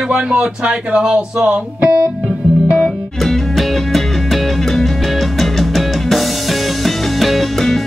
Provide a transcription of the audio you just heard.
One more take of the whole song.